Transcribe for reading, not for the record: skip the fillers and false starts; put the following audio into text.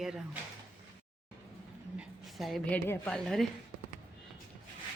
સાહેબ હેડે પાર્લરે.